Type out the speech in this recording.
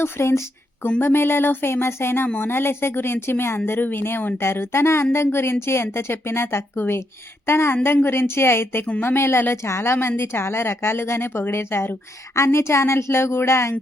Friends, కుంభమేళాలో famous అయిన Mona Lisa గురించి మీ అందరూ వినే ఉంటారు. తన అందం గురించి ఎంత చెప్పినా తక్కువే. తన అందం గురించి అయితే కుంభమేళాలో చాలామంది చాలా రకాలుగానే పొగిడేశారు. అన్ని ఛానల్స్లో కూడా.